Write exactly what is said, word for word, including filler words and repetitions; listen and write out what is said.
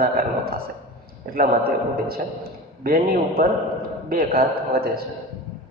ગુણાકારનો થશે, એટલા માટે ઉડે છે. બેની ઉપર બે ઘાત વધે છે.